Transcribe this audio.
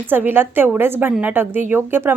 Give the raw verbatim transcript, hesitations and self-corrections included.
चवीला तेवढेच भन्नाट, अगदी योग्य प्रमाणात.